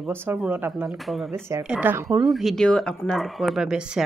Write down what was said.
এবছৰ মূৰত আপোনালোকৰ বাবে শ্বেয়াৰ এটা সৰু ভিডিঅ' আপোনালোকৰ বাবে শ্বেয়াৰ।